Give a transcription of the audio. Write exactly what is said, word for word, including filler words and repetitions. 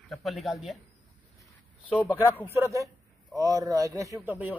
चप्पल निकाल दिया। सो, बकरा खूबसूरत है और एग्रेसिव तो।